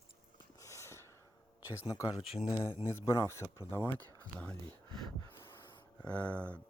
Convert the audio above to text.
Чесно кажучи, не збирався продавати взагалі.